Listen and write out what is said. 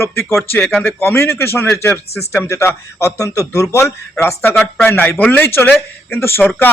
উপলব্ধি করছি এখান থেকে কমিউনিকেশনের যে সিস্টেম যেটা অত্যন্ত দুর্বল, রাস্তাঘাট প্রায় নাই বললেই চলে। কিন্তু সরকার।